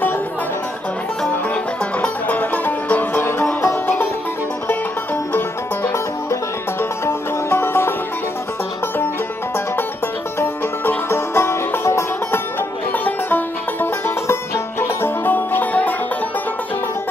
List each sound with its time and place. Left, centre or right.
1.5 s music: left
6.8 s music: left
10.4 s music: left
12.9 s music: left
14.2 s music: left